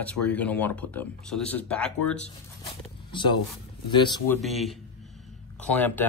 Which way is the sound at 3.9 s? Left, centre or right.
Centre.